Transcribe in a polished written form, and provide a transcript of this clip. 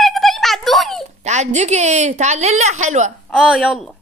طيب عدوني. تعديكي إيه؟ تعالي لي يا حلوة. آه يلا.